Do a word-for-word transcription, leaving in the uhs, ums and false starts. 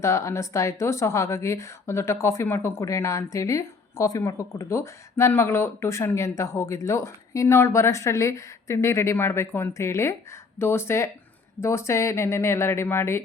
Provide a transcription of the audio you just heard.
ಅನ್ನಿಸ್ತಾ ಇತ್ತು. ಸೊ ಹಾಗಾಗಿ ಒಂದು ಲೋಟ ಕಾಫಿ ಮಾಡ್ಕೊಂಡು ಕುಡಿಯೋಣ ಅಂಥೇಳಿ ಕಾಫಿ ಮಾಡ್ಕೊಂಡು ಕುಡಿದು, ನನ್ನ ಮಗಳು ಟ್ಯೂಷನ್ಗೆ ಅಂತ ಹೋಗಿದ್ಲು. ಇನ್ನು ಅವಳು ಬರೋಷ್ಟರಲ್ಲಿ ತಿಂಡಿ ರೆಡಿ ಮಾಡಬೇಕು ಅಂಥೇಳಿ ದೋಸೆ ದೋಸೆ ನೆನ್ನೆನೇ ಎಲ್ಲ ರೆಡಿ ಮಾಡಿ.